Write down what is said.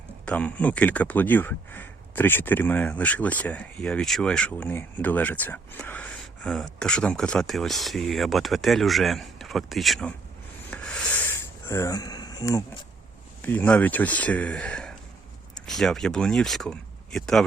Там, ну, кілька плодів, 3-4 мене лишилося, я відчуваю, що вони долежаться. Та що там казати, ось і Абат Ветель уже фактично. Ну, і навіть ось взяв Яблунівську, і та.